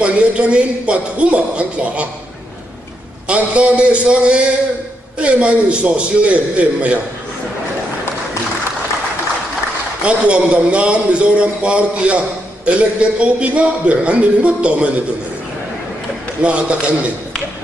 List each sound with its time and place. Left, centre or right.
0.0 s a man's voice: right
3.3 s a man's voice: right
10.0 s a man's voice: right
16.4 s a man's voice: right